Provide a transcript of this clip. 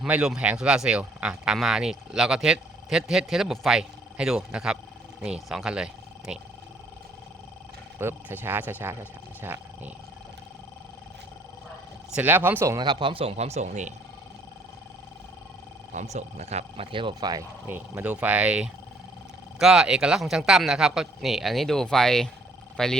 ไม่รวมแผงโซลาร์เซลล์อ่ะตามมานี่เราก็ test ระบบไฟให้ดูนะครับ นี่สองคันเลยนี่ ปึ๊บช้าช้าช้าช้าช้าช้าช้านี่ เสร็จแล้วพร้อมส่งนะครับ พร้อมส่งพร้อมส่งนี่ พร้อมส่งนะครับ มา test ระบบไฟนี่มาดูไฟ ก็เอกลักษณ์ของช่างตั้มนะครับ ก็นี่อันนี้ดูไฟ ไฟเลี้ยว